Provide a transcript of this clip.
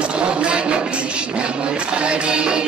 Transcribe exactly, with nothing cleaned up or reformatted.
Mohan Krishna Murari.